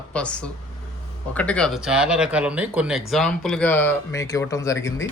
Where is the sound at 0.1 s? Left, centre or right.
Centre.